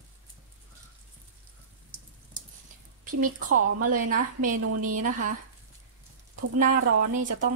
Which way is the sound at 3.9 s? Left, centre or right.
Right.